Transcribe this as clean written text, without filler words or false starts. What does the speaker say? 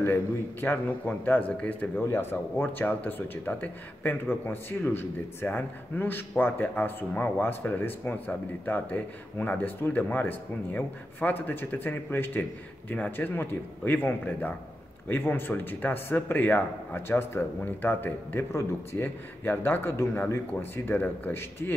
Lui chiar nu contează că este Veolia sau orice altă societate, pentru că Consiliul Județean nu își poate asuma o astfel responsabilitate, una destul de mare, spun eu, față de cetățenii ploieșteni. Din acest motiv îi vom preda, îi vom solicita să preia această unitate de producție, iar dacă dumnealui consideră că știe